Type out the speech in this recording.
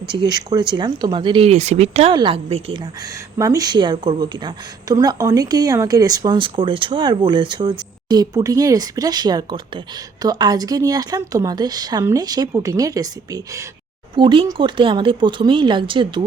জিজ্ঞেস করেছিলাম তোমাদের এই রেসিপিটা লাগবে কি না বা আমি শেয়ার করবো কি না। তোমরা অনেকেই আমাকে রেসপন্স করেছো আর বলেছো যে পুডিংয়ের রেসিপিটা শেয়ার করতে। তো আজকে নিয়ে আসলাম তোমাদের সামনে সেই পুডিংয়ের রেসিপি। পুডিং করতে আমাদের প্রথমেই লাগছে দুধ।